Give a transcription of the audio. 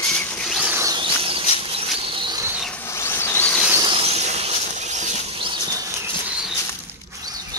(no speech)